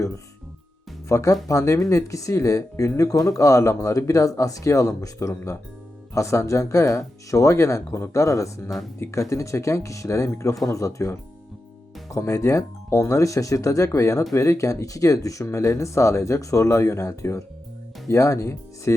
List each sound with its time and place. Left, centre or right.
1.0 s speech: left
6.1 s speech: left